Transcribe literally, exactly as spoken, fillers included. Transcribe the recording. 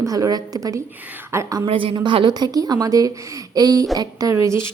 ভালো রাখতে পারি, আর আমরা যেন ভালো থাকি। আমাদের এই একটা রেজিস্টার।